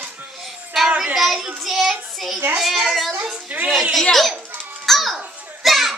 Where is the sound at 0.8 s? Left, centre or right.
Centre.